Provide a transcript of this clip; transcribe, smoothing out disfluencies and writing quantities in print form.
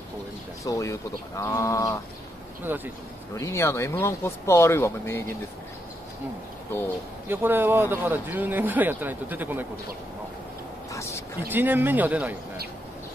東映みたいな。そういうことかな。難しいと思リニアの M1 コスパ悪いは名言ですね。う。うん。と、いや、これはだから10年ぐらいやってないと出てこない言葉だな。確かに。 1年目には出ないよね。